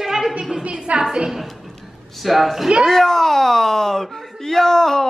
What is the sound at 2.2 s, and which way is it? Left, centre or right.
Speech, centre.